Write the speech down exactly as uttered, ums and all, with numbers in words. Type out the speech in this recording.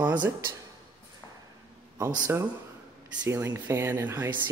Closet. Also, ceiling fan and high ceiling.